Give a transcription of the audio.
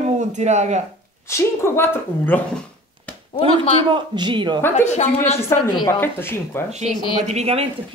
Punti, raga. 5, 4, 1. Uno, Ultimo giro. Quante figure ci stanno in un pacchetto? 5? 5, ma tipicamente più.